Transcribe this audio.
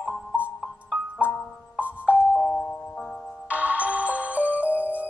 (no speech)